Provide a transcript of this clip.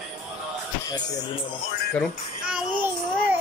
ऐसे अली मौला। करूँ।